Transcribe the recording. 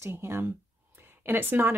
to him. And it's not